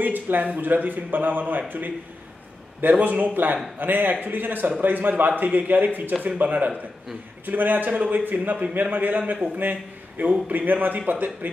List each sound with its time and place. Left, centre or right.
0.0 s speech: right
2.8 s speech: right
4.1 s a man's voice: right
4.4 s a man's voice: right
7.4 s speech: right